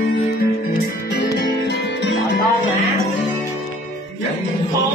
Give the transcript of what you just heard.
人可。